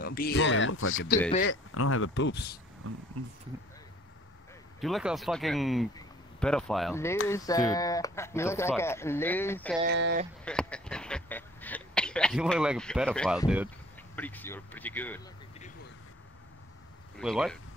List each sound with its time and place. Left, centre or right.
0.0 s speech: left
2.8 s speech: right
4.7 s speech: centre
9.8 s speech: right
10.4 s speech: centre
17.2 s speech: centre